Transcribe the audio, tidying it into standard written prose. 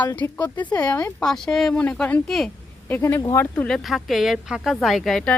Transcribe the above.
ঠিক করতেছে। আমি পাশে মনে করেন কি এখানে ঘর তুলে থাকে, এর ফাঁকা জায়গা, এটা।